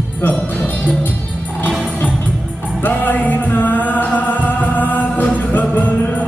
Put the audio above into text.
आई ना कुछ खबर।